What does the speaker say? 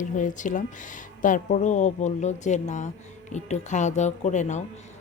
হয়েছিলাম। তারপরেও ও বলল যে না, একটু খাওয়া দাওয়া করে নাও।